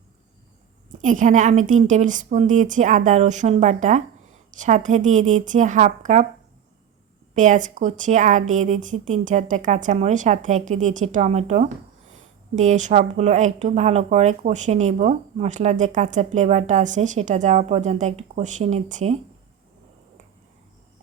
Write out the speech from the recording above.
এখানে আমি 3 table spoon দিয়েছি আদা রসুন বাটা, সাথে দিয়ে দিয়েছি হাফ কাপ পেঁয়াজ কুচি, আর দিয়ে দিয়েছি 3-4টা কাঁচামরিচ, সাথে একটি দিয়েছি টমেটো। দিয়ে সবগুলো একটু ভালো করে কষে নেব। মশলার যে কাঁচা ফ্লেভারটা আছে সেটা যাওয়া পর্যন্ত একটু কষিয়ে নিচ্ছি।